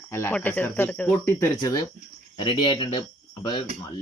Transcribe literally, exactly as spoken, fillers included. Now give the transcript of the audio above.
അല്ല, കക്കർച്ചി പൊട്ടിത്തെറിച്ചത് റെഡി ആയിട്ടുണ്ട്. അപ്പൊ നല്ല.